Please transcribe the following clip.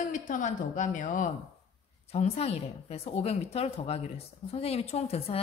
500m만 더 가면 정상이래요. 그래서 500m를 더 가기로 했어. 선생님이 총 등산.